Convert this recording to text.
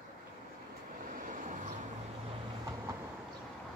(no speech)